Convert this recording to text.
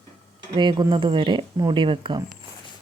വേകുന്നത് വരെ മൂടി വെക്കാം.